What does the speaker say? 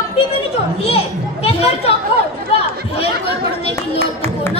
Copy पे नहीं छोड़ दिए, पेपर चोखा हो जाएगा। फिर कोई पढ़ने की लोड़ तो कोना।